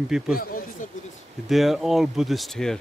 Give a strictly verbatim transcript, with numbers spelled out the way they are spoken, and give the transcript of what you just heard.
People, they are all Buddhist here.